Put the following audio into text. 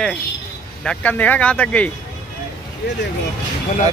ढक्कन देखा कहाँ तक गई, ये देखो।